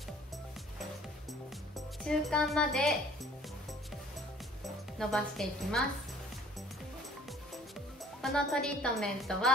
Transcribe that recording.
中間まで伸ばしていきます。このトリートメントは